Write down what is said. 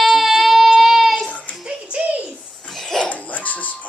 Steak and cheese. Lexus.